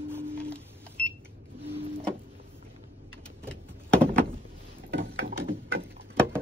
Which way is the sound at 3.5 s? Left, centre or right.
Centre.